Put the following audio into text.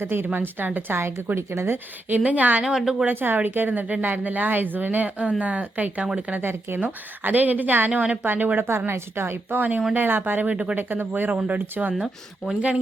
തീരുമാനിച്ചിട്ടാണ് ചായയൊക്കെ കുടിക്കണത്. ഇന്ന് ഞാൻ അവരുടെ കൂടെ ചായ കുടിക്കാൻ ഇരുന്നിട്ടുണ്ടായിരുന്നില്ല. ഹൈസുവിന് ഒന്ന് കഴിക്കാൻ കൊടുക്കണ തിരക്കായിരുന്നു. അത് കഴിഞ്ഞിട്ട് ഞാൻ ഓനപ്പാന്റെ കൂടെ പറഞ്ഞയച്ചിട്ടോ. ഇപ്പോൾ ഓനെയും കൊണ്ട് എളാപ്പാരെ വീട്ടിൽ കൂടെയൊക്കെ ഒന്ന് പോയി റൗണ്ട് അടിച്ച് വന്നു. ഓനിക്കാണെങ്കിൽ.